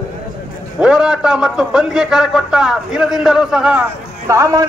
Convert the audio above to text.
ಹೋರಾಟ ಮತ್ತು ಬಂದ್ಗೆ ಕರೆ ಕೊಟ್ಟ ದಿನದಿಂದಲೂ ಸಹ ಸಾಮಾನ್ಯ.